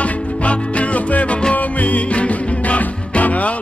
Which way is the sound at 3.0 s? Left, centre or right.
Left.